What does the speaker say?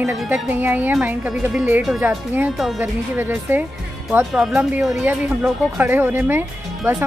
अभी तक नहीं आई है। माइन कभी कभी लेट हो जाती हैं, तो गर्मी की वजह से बहुत प्रॉब्लम भी हो रही है अभी हम लोग को खड़े होने में। बस।